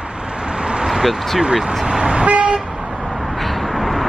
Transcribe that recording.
It's because of two reasons.